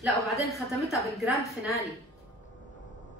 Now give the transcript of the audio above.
لا وبعدين ختمتها بال grand finale.